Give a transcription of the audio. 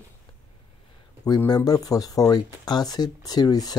Remember phosphoric acid, 37.